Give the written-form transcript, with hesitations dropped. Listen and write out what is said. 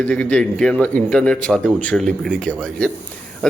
છે કે જે ઇન્ટરનેટ સાથે ઉછરેલી પેઢી કહેવાય છે.